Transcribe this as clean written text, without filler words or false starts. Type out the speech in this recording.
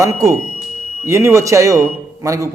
1కు ఎన్ని వచ్చాయో మనకి.